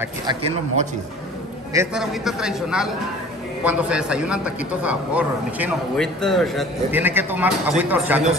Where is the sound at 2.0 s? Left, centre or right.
Centre.